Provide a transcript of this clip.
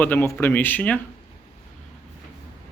Входимо в приміщення.